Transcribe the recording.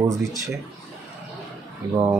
Pose দিচ্ছে এবং।